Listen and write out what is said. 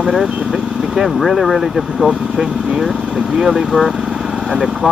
It became really, really difficult to change gear. The gear lever and the clutch.